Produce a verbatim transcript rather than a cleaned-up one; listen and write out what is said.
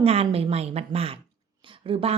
งานใหม่ๆหมาดๆหรือบาง